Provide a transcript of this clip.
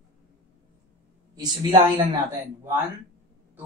Is bilangin lang natin. 1,